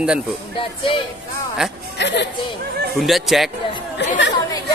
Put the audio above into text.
Sinten, Bu? Bunda J. Hah? Bunda J. Bunda Jack.